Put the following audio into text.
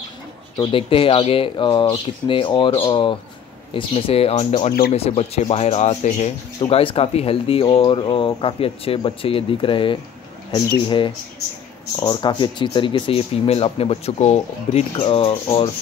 तो देखते हैं आगे कितने और इसमें से अंडों में से बच्चे बाहर आते हैं। तो गाइस काफ़ी हेल्दी और काफ़ी अच्छे बच्चे ये दिख रहे हैं, हेल्दी है और काफ़ी अच्छी तरीके से ये फीमेल अपने बच्चों को ब्रीड और।